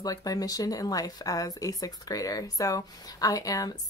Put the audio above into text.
Like my mission in life as a sixth grader. So I am